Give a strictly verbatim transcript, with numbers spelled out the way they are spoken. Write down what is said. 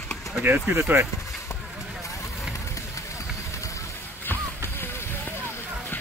Okay, let's go this way.